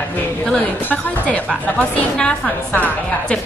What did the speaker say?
เดิมก็เลยไม่ค่อยเจ็บอะแล้วก็ซีกหน้าฝั่งซ้ายอะเจ็บ